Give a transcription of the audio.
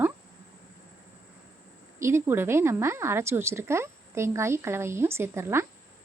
இது கூடவே நம்ம அரைச்சி வச்சுருக்க தேங்காய் கலவையையும் சேர்த்துடலாம்.